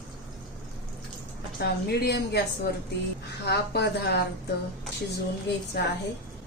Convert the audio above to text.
आता मीडियम गॅसवरती हा पदार्थ शिजवून घ्यायचा आहे.